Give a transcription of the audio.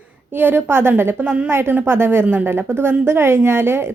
ഈ ഒരു പദം ഉണ്ടല്ലോ, ഇപ്പോൾ നന്നായിട്ട് ഇങ്ങനെ പദം വരുന്നുണ്ടല്ലോ. അപ്പോൾ ഇത് വെന്ത് കഴിഞ്ഞാൽ